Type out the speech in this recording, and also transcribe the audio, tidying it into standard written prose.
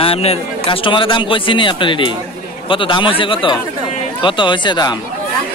আপনার কাস্টমারের দাম কইছি নি আপনার এটি কত দাম হয়েছে? কত কত হয়েছে দাম?